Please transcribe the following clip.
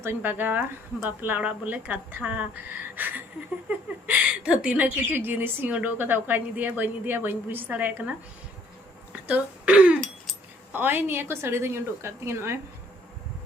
ᱡᱚᱛᱚᱧ ᱵᱟᱜᱟᱣᱟ, ᱵᱟᱯᱞᱟ ᱚᱲᱟᱜ ᱵᱚᱞᱮ ᱠᱟᱛᱷᱟ᱾ ᱛᱚ ᱛᱤᱱᱟᱹᱜ ᱠᱤᱪᱷᱩ ᱡᱤᱱᱤᱥᱤᱧ ᱩᱰᱩᱠ ᱠᱟᱫᱟ, ᱚᱠᱟᱧ ᱤᱫᱤᱭᱟ ᱵᱟᱹᱧ ᱤᱫᱤᱭᱟ ᱵᱟᱹᱧ ᱵᱩᱡᱽ ᱫᱟᱲᱮᱭᱟᱜ ᱠᱟᱱᱟ᱾ ᱛᱚ ᱱᱚᱜᱼᱚᱭ ᱱᱤᱭᱟᱹ ᱠᱚ ᱥᱟᱹᱲᱤ ᱫᱚᱧ ᱩᱰᱩᱠ ᱠᱟᱫ ᱛᱤᱧᱟᱹ ᱱᱚᱜᱼᱚᱭ᱾